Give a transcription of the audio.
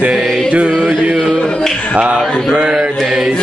To you. Happy birthday.